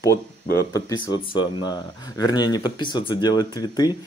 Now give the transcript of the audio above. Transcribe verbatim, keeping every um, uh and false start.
под, подписываться на... Вернее, не подписываться, делать твиты.